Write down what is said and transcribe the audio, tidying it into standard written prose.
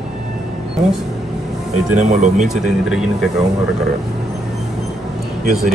Ahí tenemos los 1073 yenes que acabamos de recargar. Y eso sería.